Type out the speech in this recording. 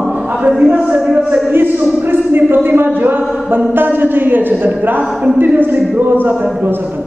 આપણે દિવસે દિવસે ઈસુ ખ્રિસ્તની પ્રતિમા જેવા બનતા જ જઈએ છીએ. That graph continuously grows up and grows up.